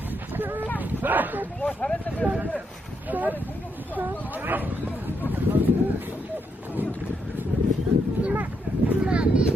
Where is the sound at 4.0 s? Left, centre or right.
Right.